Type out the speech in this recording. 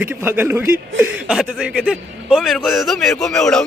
कि पागल होगी। आते से ही कहते ओ मेरे को दे दो, मेरे को, मैं उड़ाऊंगी।